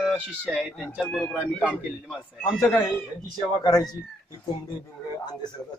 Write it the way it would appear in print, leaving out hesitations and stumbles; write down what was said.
शिष्य आहे, त्यांच्याच बरोबर आम्ही काम केलेली माणसं आहे. आमचं काय आहे, यांची सेवा करायची, ही कोंबडी बिंबडी अंधश्रद्धा.